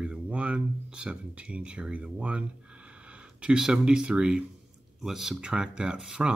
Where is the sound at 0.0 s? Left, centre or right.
Centre.